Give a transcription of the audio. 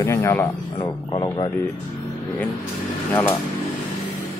Ini nyala. Aduh, kalau nggak di nyala.